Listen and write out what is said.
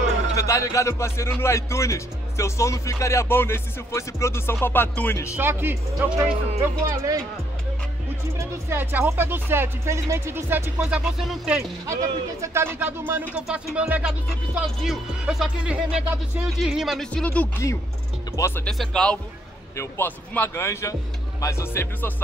Cê tá ligado, parceiro, no iTunes? Seu som não ficaria bom nem se fosse produção Papatunes. Só que eu penso, eu vou além. O timbre é do 7, a roupa é do 7. Infelizmente do 7 coisa você não tem. Até porque cê tá ligado, mano, que eu faço meu legado sempre sozinho. Eu sou aquele renegado cheio de rima, no estilo do Guinho. Eu posso até ser calvo, eu posso fumar ganja, mas eu sempre sou